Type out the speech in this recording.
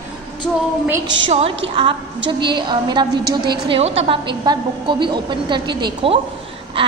तो make sure कि आप जब ये मेरा वीडियो देख रहे हो तब आप एक बार बुक को भी ओपन करके देखो।